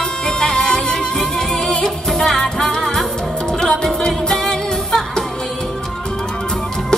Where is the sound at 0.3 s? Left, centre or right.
Centre.